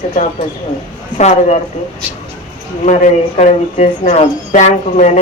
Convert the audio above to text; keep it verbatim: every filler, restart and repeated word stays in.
Sir గారికి, మరి ఇక్కడ విచ్చేసిన బ్యాంకు మేనేజర్.